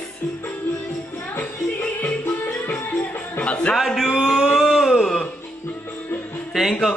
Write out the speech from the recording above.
Asik. Aduh. Cengkok.